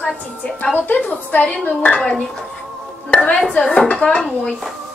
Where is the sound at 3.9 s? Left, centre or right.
Left.